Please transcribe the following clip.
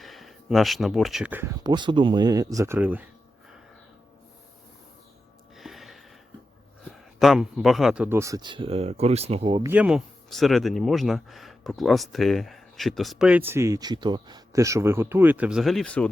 Наш наборчик посуду ми закрили. Там багато досить корисного об'єму. Всередині можна покласти чи то спеції, чи то те, що ви готуєте. Взагалі все.